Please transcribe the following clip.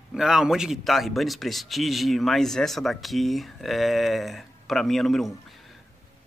Ah, um monte de guitarra, Ibanez Prestige, mas essa daqui é, pra mim, é número 1.